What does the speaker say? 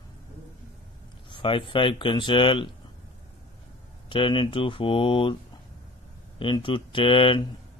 5 5 cancel, 10 into 4 into 10.